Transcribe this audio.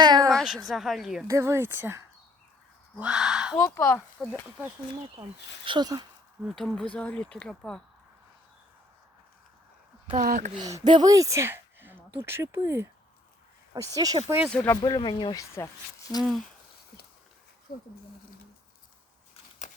Знімаєш взагалі. Дивіться. Опа! Поснімай там. Що там? Ну там взагалі тропа. Так, дивіться. Тут шипи. Ось ці шипи зробили мені ось це. Що тобі вони зробили?